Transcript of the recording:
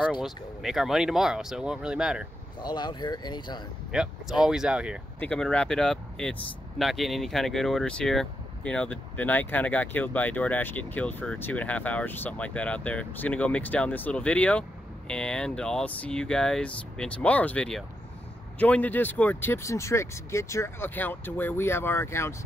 We'll make our money tomorrow, so it won't really matter. It's all out here anytime. Yep, it's always out here. I think I'm gonna wrap it up. It's not getting any kind of good orders here. You know, the night kind of got killed by DoorDash getting killed for 2.5 hours or something like that out there. I'm just gonna go mix down this little video, and I'll see you guys in tomorrow's video. Join the Discord, tips and tricks. Get your account to where we have our accounts.